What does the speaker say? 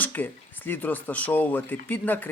Слід розташовувати під накриттям.